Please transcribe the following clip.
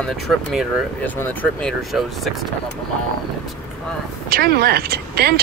On the trip meter is when the trip meter shows 0.6 of a mile, and it's current. Turn left, then.